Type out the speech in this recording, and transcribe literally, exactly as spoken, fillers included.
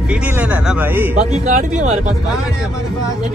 PD लेना है ना भाई। बाकी कार्ड भी हमारे पास भाई, हमारे पास।